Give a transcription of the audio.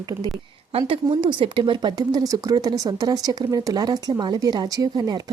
ఉంటుంది. అంతకుముందు సెప్టెంబర్ 18న శుక్రుడు తన సొంత రాశి చక్రమైన తులారాశిలో మాలవ్య రాజయోగాన్ని ఏర్పరుచుకుంటాడు.